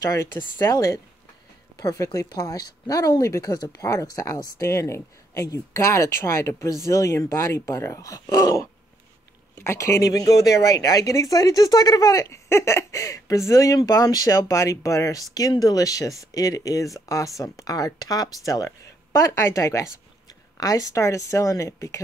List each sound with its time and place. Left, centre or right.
0.6 s speech: left